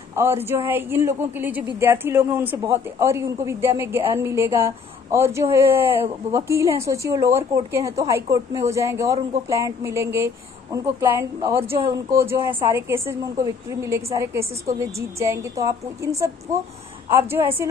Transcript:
और जो है इन लोगों के लिए जो विद्यार्थी लोग हैं उनसे बहुत और ही उनको विद्या में ज्ञान मिलेगा। और जो है वकील हैं, सोचिए वो लोअर कोर्ट के हैं तो हाई कोर्ट में हो जाएंगे और उनको क्लाइंट मिलेंगे, उनको क्लाइंट और जो है उनको जो है सारे केसेस में उनको विक्ट्री मिलेगी, सारे केसेस को वे जीत जाएंगे। तो आप इन सबको आप जो ऐसे।